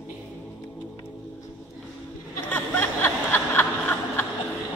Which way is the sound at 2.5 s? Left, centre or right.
Left.